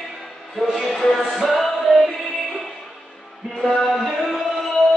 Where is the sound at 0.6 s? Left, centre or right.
Centre.